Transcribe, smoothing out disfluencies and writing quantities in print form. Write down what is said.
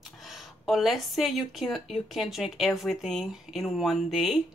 Or let's say you can't drink everything in one day.